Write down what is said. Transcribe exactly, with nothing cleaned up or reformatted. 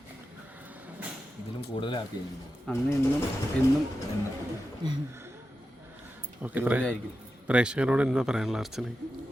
ഇതിലും കൂടുതൽ ഹാപ്പി ആയിരിക്കും. അന്ന് ഇന്നും എന്നും. എന്ന്. ഓക്കെ. ഇതുപോലെ ആയിരിക്കും. പ്രേക്ഷകരോട് എന്താ പറയാനുള്ള അർച്ചന?